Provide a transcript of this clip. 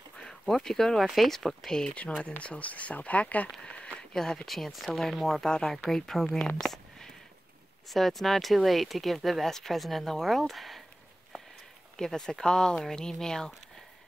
Or if you go to our Facebook page, Northern Solstice Alpaca, you'll have a chance to learn more about our great programs. So it's not too late to give the best present in the world. Give us a call or an email.